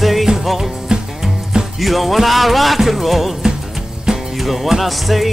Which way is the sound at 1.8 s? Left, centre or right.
Centre.